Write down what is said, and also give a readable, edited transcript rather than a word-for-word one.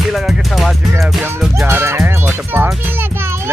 लगा के सब आ चुके हैं। अभी हम लोग जा रहे हैं वाटर पार्क।